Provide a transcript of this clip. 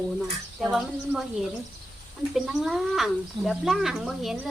นะแต่ว่ามันบ่เห็น มันเป็นลางๆแบบลางบ่เห็นเลย